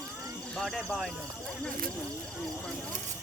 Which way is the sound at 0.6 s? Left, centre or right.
Centre.